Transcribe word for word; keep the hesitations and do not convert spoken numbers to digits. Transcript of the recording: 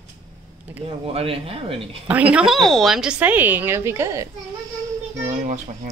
Yeah, well, I didn't have any. I know. I'm just saying it'd be good. Yeah, let me wash my hands.